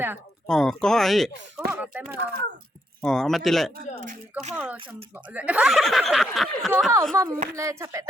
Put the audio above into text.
Kawˇ hawˉ a heˆ. A ma te leh. Kawˇ hawˉ maˇ mvuh leh cha pehꞈ.